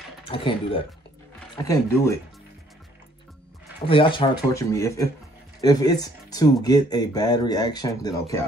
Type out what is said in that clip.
I can't do that. I can't do it. Okay, y'all trying to torture me. If it's to get a bad reaction, then okay,